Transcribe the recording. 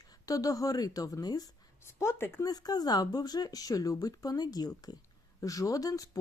То догори, то вниз, Спотик не сказав би вже, що любить понеділки. Жоден.